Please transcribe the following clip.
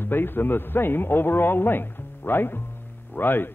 Space and the same overall length, right? Right.